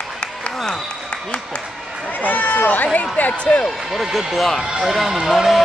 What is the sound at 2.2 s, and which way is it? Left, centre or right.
Run, left.